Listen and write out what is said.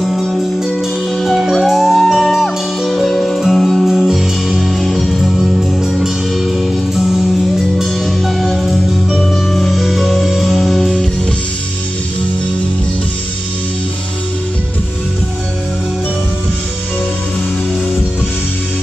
(no speech)